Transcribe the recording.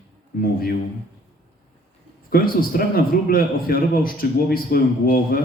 Mówił. W końcu Strach na wróble ofiarował Szczygłowi swoją głowę.